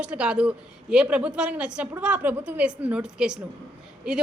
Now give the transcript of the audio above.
కాదు. ఏ ప్రభుత్వానికి నచ్చినప్పుడు ఆ ప్రభుత్వం వేస్తుంది నోటిఫికేషను. ఇది.